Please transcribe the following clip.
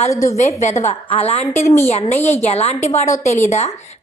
దువ్వే వెధవ. అలాంటిది మీ అన్నయ్య ఎలాంటి వాడో తెలీదా?